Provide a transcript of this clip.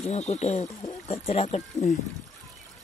कुठं कचरा.